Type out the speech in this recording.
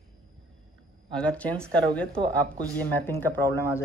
अगर चेंज करोगे तो आपको ये मैपिंग का प्रॉब्लम आ जाएगा।